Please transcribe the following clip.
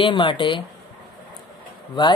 તે માટે y.